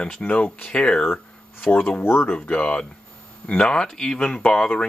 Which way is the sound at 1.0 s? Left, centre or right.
Left.